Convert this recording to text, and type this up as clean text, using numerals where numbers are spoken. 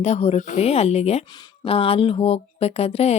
ಹೊರಟ್ವಿ ಅಲ್ಲಿಗೆ. ಅಲ್ಲಿ ಹೋಗಬೇಕಾದ್ರೆ.